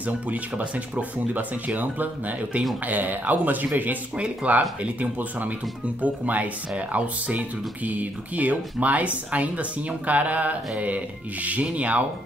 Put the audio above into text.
Visão política bastante profunda e bastante ampla, né? Eu tenho algumas divergências com ele, claro. Ele tem um posicionamento um pouco mais ao centro do que eu, mas ainda assim é um cara genial.